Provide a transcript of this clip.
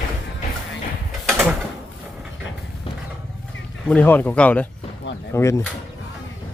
มื้อนี้ฮ้อนกว่าเก่าเลย ฮ้อนแล้ว กลางเว็นนี่